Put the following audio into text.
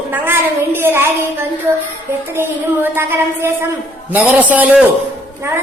బంగారం, వెండి, రాగి, కంచు, ఇత్తడి, ఇనుము, తగరం, సీసం. నవరసాలు.